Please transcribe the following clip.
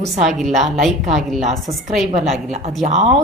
ಆಗಿಲ್ಲ, ಲೈಕ್ ಆಗಿಲ್ಲ, ಸಬ್ಸ್ಕ್ರೈಬಲ್ ಆಗಿಲ್ಲ, ಅದು ಯಾವ.